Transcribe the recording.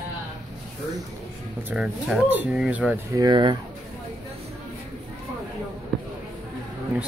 Those are tattoos right here. New